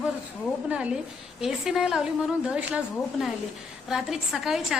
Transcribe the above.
झोप नाही आली. AC नाही लावली म्हणून दर्शला झोप नाही आली. रात्री सकाळी 4.